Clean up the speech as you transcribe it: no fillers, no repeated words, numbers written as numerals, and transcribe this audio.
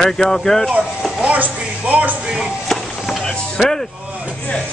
There you go, good. More speed, more speed. Hit it.